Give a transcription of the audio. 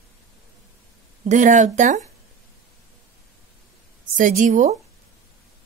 ધરાવતા સજીવો.